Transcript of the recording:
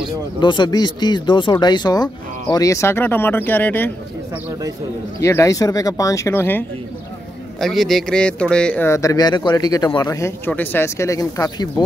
220, 30, 200, 250। और ये साकरा टमाटर क्या रेट है? ये 250 रुपये का 5 किलो है। अब ये देख रहे हैं थोड़े दरमियाने क्वालिटी के टमाटर हैं, छोटे साइज़ के, लेकिन काफ़ी बहुत।